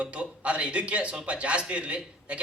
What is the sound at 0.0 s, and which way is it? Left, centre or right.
A man's voice, right.